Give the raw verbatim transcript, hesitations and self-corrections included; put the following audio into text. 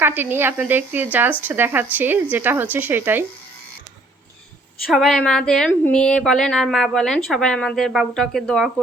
কাটিনি, আপনাদের একটু জাস্ট দেখাচ্ছি যেটা হচ্ছে সেটাই। সবাই আমাদের মেয়ে বলেন আর মা বলেন, সবাই আমাদের বাবুটাকে দোয়া।